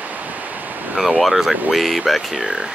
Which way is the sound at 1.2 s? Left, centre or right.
Centre.